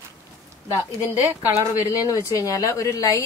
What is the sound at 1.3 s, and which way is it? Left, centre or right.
Speech, right.